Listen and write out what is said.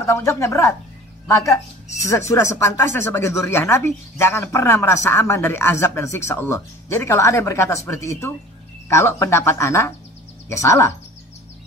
Tanggung jawabnya berat. Maka sudah sepantasnya sebagai dzurriyyah Nabi, jangan pernah merasa aman dari azab dan siksa Allah. Jadi kalau ada yang berkata seperti itu, kalau pendapat ana, ya salah.